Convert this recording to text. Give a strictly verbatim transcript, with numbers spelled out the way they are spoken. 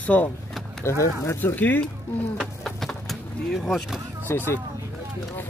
Só. Uhum. Metes aqui e roscas. Sim, sim.